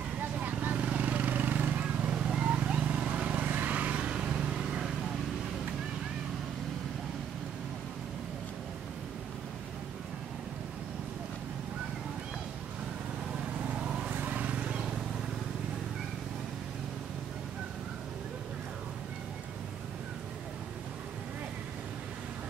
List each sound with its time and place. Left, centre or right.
0.2 s vehicle: right
2.0 s vehicle: centre
3.4 s vehicle: right; by 4.8 s centre
13.7 s vehicle: centre